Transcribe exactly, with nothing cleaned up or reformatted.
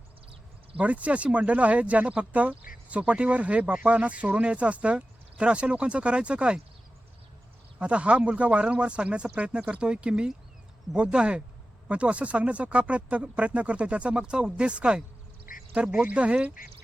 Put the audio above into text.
बरीचशी अशी मंडळं आहेत ज्यांना फक्त चौपाटीवर हे बाप्पांना सोडून यायचं असतं, तर अशा लोकांचं करायचं काय? आता हा मुलगा वारंवार सांगण्याचा प्रयत्न करतोय की मी बौद्ध आहे, पण तो असं सांगण्याचा का प्रयत्न प्रयत्न करतोय, त्याचा मागचा उद्देश काय? तर बौद्ध हे.